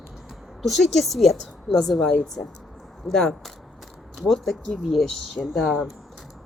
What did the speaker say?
Тушите свет називається. Да. Вот такі вещи, да.